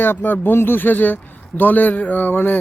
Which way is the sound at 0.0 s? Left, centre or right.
Left.